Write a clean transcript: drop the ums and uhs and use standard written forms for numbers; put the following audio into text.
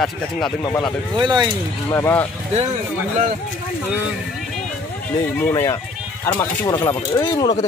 आथिं थाथिं लादों, माबा लादों, माबा नै मनाया आरो माखासे मनाखौ लाबोआखै। ओइ मनाखौ।